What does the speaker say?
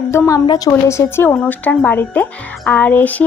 একদম আমরা চলে এসেছি অনুষ্ঠান বাড়িতে। আর এসে।